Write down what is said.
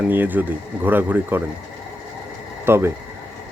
নিয়ে যদি ঘোরাঘুরি করেন, তবে।